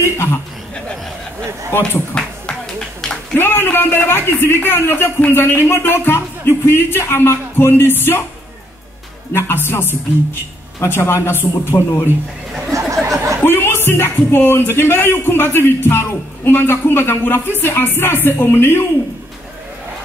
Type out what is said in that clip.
Aha Autocar nibo bantu ba mbere bagize ibiganiro byo kunzanira imodoka ikwije ama conditions na assurance BIC, baca bandasa umutonore. Uyu munsi ndakugonze, imbere y'uko umbaza ibitaro umanza kumbaza ngo urafise assurance Omnium.